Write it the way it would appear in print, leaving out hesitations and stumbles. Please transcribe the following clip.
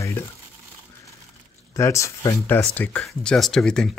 That's fantastic. Just within